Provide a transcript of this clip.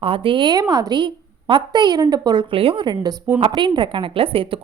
அதே மாதிரி மற்ற 2 பொருட்களையும் 2 ஸ்பூன் அப்படின்ற கணக்கில் சேர்த்து.